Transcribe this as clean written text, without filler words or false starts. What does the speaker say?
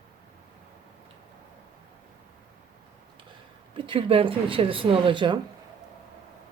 Bir tülbentin içerisine alacağım.